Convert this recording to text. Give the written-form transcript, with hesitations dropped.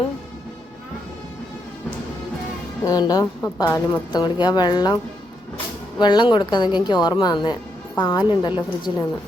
അതുകൊണ്ടോ ആ പാല് മൊത്തം കുടിക്കുക. ആ വെള്ളം കൊടുക്കാന്നൊക്കെ എനിക്ക് ഓർമ്മ വന്നേ, പാലുണ്ടല്ലോ ഫ്രിഡ്ജിലെന്ന്.